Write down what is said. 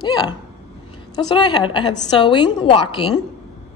Yeah, that's what I had. I had sewing, walking.